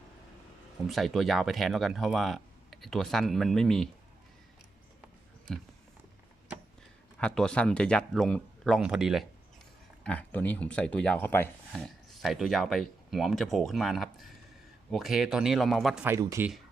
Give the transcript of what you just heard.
ผมใส่ตัวยาวไปแทนแล้วกันเพราะว่าตัวสั้นมันไม่มี ถ้าตัวสั้นมันจะยัดลงร่องพอดีเลย อ่ะตัวนี้ผมใส่ตัวยาวเข้าไป ใส่ตัวยาวไปหัวมันจะโผล่ขึ้นมานะครับ โอเค ตอนนี้เรามาวัดไฟดูที